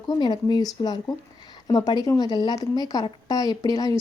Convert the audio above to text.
இருக்கும், எனக்குமே யூஸ்ஃபுல்லாக இருக்கும். நம்ம படிக்கிறவங்களுக்கு எல்லாத்துக்குமே கரெக்டாக எப்படியெல்லாம் யூஸ்.